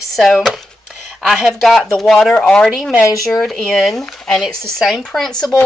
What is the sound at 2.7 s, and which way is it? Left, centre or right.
Speech, centre.